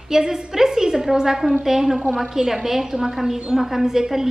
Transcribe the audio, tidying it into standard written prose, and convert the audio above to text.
E às vezes precisa pra usar com um terno como aquele aberto, uma camiseta